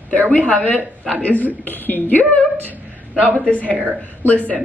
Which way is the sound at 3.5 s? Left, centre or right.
Left.